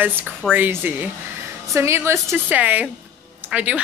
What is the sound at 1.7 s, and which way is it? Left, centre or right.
Speech, right.